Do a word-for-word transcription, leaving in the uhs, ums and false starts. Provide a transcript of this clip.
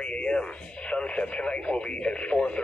A M. Sunset tonight will be at four thirty.